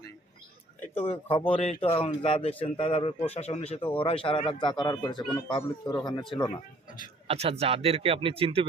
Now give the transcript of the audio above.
এই তো খবরে তো এখন যা দেখছেন তা, তারপরে প্রশাসন এসে তো ওরাই সারা রাত যা করার করেছে, কোনো পাবলিক তো ওখানে ছিল না। আচ্ছা, যাদেরকে আপনি চিনতে